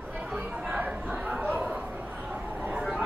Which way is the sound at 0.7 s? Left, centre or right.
Right.